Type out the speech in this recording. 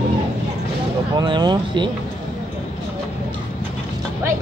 Lo ponemos, ¿sí?